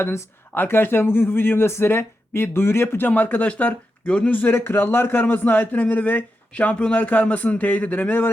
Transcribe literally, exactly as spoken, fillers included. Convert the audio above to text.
Geldiniz. Arkadaşlar, bugünkü videomda sizlere bir duyuru yapacağım arkadaşlar. Gördüğünüz üzere Krallar Karması'na ait denemeleri ve Şampiyonlar Karması'nın T Y T denemeleri var.